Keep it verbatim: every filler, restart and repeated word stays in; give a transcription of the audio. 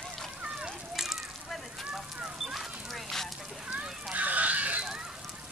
The weather's lovely. It's really nice. Like, it really.